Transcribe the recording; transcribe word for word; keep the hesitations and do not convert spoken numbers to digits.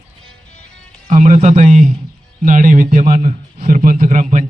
अमृताताई नाडे, विद्यमान सरपंच, ग्रामपंचायत.